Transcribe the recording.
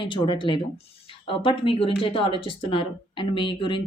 నేను చూడట్లేదు. బట్ మీ గురించి అయితే ఆలోచిస్తున్నారు. అండ్ మీ గురించి.